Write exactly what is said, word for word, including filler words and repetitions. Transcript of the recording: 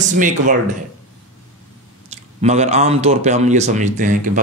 में एक वर्ड है, मगर आम तौर पे हम ये समझते हैं कि।